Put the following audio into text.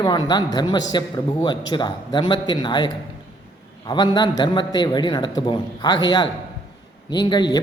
தான் தர்மஸ்ய பிரபு அச்சுதா, தர்மத்தின் நாயகன். அவன்தான் தர்மத்தை வழி நடத்துபவன். ஆகையால் நீங்கள்